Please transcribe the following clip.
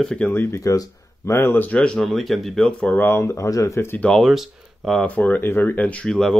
Significantly, because Manaless Dredge normally can be built for around $150 for a very entry-level.